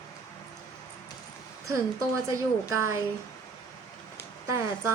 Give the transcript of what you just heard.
ถึงตัวจะอยู่ไกล แต่ใจ